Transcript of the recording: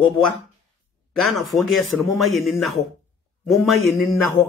Wɔboa Ghanafoɔ girls no, momma yɛn ni nna hɔ, momma yɛn ni nna hɔ.